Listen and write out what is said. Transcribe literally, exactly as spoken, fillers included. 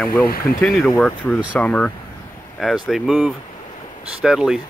And will continue to work through the summer as they move steadily.